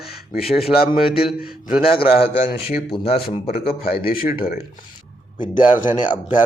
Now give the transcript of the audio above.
विशेष लाभ मिळतील. जुन्या ग्राहकांशी पुन्हा संपर्क फायदेशीर ठरेल. विद्यार्थ्यांनी अभ्यास.